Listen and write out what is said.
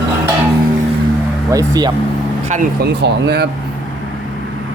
ไว้เสียบขั้นขนของนะครับ